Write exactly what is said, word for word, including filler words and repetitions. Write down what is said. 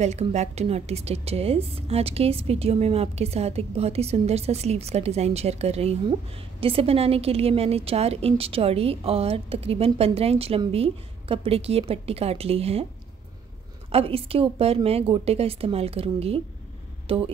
Welcome back to Naughty Stitches. आज के इस वीडियो में मैं आपके साथ एक बहुत ही सुंदर सा स्लीव्स का डिज़ाइन शेयर कर रही हूँ, जिसे बनाने के लिए मैंने चार इंच चौड़ी और तकरीबन पंद्रह इंच लंबी कपड़े की ये पट्टी काट ली है। अब इसके ऊपर मैं गोटे का इस्तेमाल करूँगी। तो।